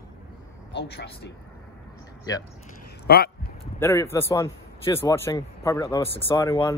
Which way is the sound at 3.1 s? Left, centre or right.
Left.